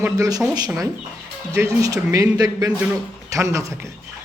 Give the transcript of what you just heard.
দিলে সমস্যা নাই, যে জিনিসটা মেইন দেখবেন যেন ঠান্ডা থাকে।